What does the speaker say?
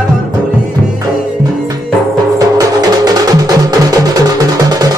Calon.